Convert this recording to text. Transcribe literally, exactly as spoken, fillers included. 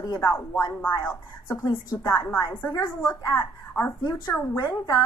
About one mile. So please keep that in mind. So here's a look at our future wind gusts.